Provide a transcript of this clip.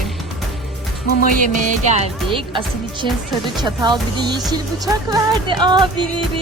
Mama yemeye geldik. Asil için sarı çatal, bir de yeşil bıçak verdi abileri.